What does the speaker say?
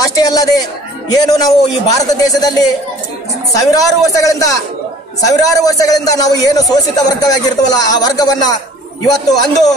ಅಷ್ಟೇ ಅಲ್ಲದೆ ಏನು ನಾವು ಈ ಭಾರತ ದೇಶದಲ್ಲಿ ಸಾವಿರಾರು ವರ್ಷಗಳಿಂದ ನಾವು ಏನು ಶೋಷಿತ ವರ್ಗವಾಗಿರ್ತವಲ್ಲ, ಆ ವರ್ಗವನ್ನ ಇವತ್ತು ಅಂದು.